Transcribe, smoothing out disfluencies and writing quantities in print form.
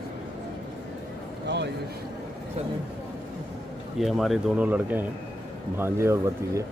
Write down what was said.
ये हमारे दोनों लड़के हैं, भांजे और भतीजे।